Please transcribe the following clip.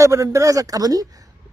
Barandaraa isa qabanii.